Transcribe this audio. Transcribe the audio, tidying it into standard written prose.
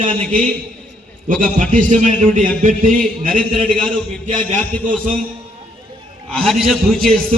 ఒక పటిష్టమైనటువంటి అభ్యర్థి నరేందర్ రెడ్డి గారు విద్యా వ్యాప్తి కోసం అహర్నిశలు కృషి చేస్తూ.